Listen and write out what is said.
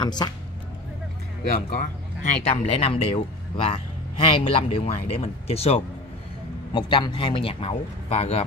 Âm sắc gồm có 205 điệu và 25 điệu ngoài để mình chơi solo, 120 nhạc mẫu và gồm.